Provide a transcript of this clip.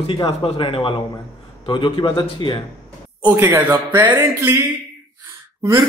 उसी के आसपास रहने वाला हूँ मैं, तो जो कि बात अच्छी है। Okay guys, apparently मेरे